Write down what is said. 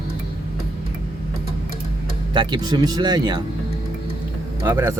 Takie przemyślenia. Dobra.